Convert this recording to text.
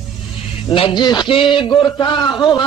Najiskii gurtaa.